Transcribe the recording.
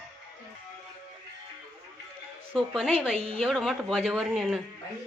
सोपं नाही बाई एवढं मोठं बोजावर नेणं.